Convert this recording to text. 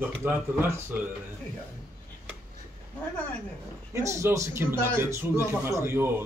דאך דעתו לחזור. ניין ניין. אונז איז אויסגעקומען אז די הצלה קען מאכן יא.